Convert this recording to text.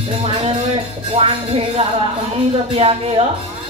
Lumayan kowe wani karo Setiake ya.